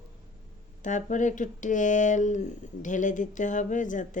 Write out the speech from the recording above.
তারপরে একটু তেল ঢেলে দিতে হবে যাতে।